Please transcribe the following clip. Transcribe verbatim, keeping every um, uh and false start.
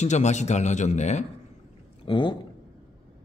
진짜 맛이 달라졌네. 어?